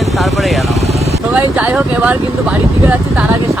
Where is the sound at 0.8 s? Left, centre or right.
Right.